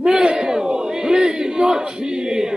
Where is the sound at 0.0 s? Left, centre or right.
Centre.